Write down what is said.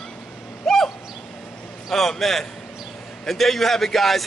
Woo! Oh man. And there you have it, guys.